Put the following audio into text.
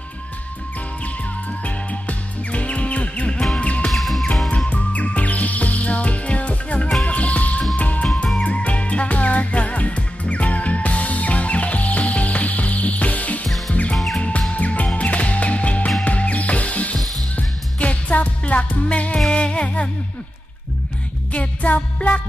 Get up, black man. Get up, black.